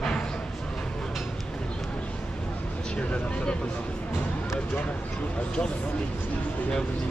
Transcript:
Çevreden tarafından.